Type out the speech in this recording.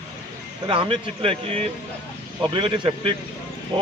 तेन्ना आमी चिंतलें की पब्लिकाची सेफ्टीक.